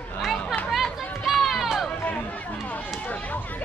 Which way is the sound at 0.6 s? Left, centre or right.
Centre.